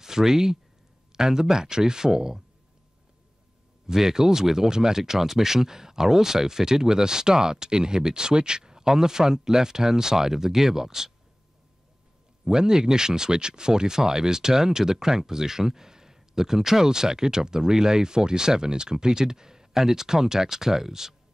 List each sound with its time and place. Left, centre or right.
0.0 s speech: centre
3.8 s speech: centre
12.4 s speech: centre